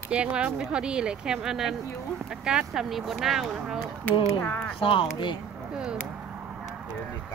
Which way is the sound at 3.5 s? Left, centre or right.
Centre.